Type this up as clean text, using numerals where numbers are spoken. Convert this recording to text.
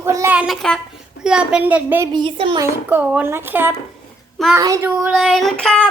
คนแรกนะครับ เพื่อเป็นเด็กเบบีสมัยก่อนนะครับ มาให้ดูเลยนะครับ